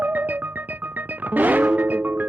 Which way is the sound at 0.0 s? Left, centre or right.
Right.